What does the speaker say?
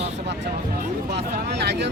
বাচ্চা।